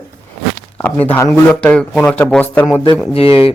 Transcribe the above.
আপনি ধানগুলো কোনো একটা বস্তার মধ্যে যে।